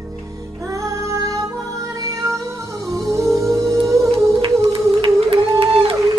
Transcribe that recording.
I want you.